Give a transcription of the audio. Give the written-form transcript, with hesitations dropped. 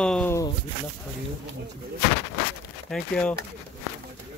Good luck for you. Thank you.